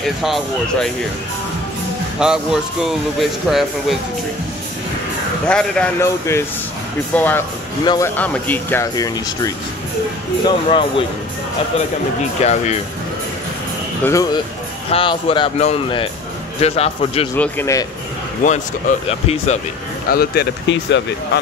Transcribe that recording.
It's Hogwarts right here. Hogwarts School of Witchcraft and Wizardry. How did I know this before I... You know what? I'm a geek out here in these streets. Something wrong with me. I feel like I'm a geek out here. But how else would I have known that? Just off of just looking at a piece of it. I looked at a piece of it.